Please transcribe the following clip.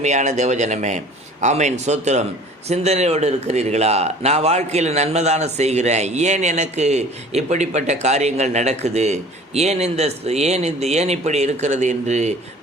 அருமையான தேவஜனமே, ஆமேன், சோத்திரம். சிந்தனையோடு இருக்கிறீர்களா? நான் வாழ்க்கையில் நன்மைதானே செய்கிறேன், ஏன் எனக்கு இப்படிப்பட்ட காரியங்கள் நடக்குது, ஏன் இப்படி இருக்கிறது என்று